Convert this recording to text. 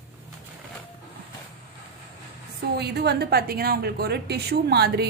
So இது வந்து பார்த்தீங்கன்னா உங்களுக்கு ஒரு டிஷ்யூ மாதிரி.